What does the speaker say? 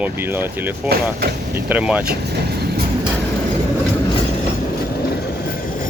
Мобільного телефона і тримач.